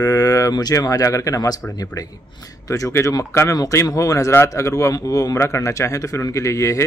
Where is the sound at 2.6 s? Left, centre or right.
Left.